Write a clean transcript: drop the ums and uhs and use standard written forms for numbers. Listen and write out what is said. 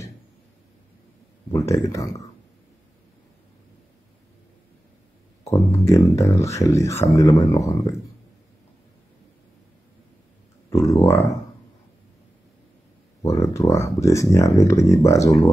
Bul tegg tànk. Kon ngeen dalal xel yi, xam ne la may noxoon rek du loi wala droit. Bu dee si ñaar rek la ñuy basé, loi.